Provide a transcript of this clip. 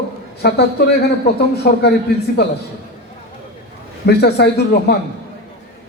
77-এ এখানে প্রথম সরকারি প্রিন্সিপাল আসে, মিস্টার সাইদুর রহমান।